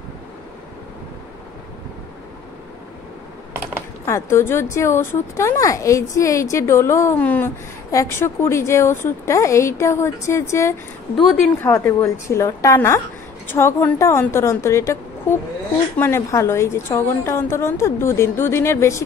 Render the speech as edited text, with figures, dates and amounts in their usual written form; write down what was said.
আর তোজোর যে ওষুধটা না, এই যে ডোলো 120 যে ওষুধটা, এইটা হচ্ছে যে দুদিন খাওয়াতে বলছিল টানা 6 ঘন্টা অন্তর অন্তর। এটা খুব খুব মানে ভালো। এই যে 6 ঘন্টা অন্তর অন্তর দুদিনের বেশি।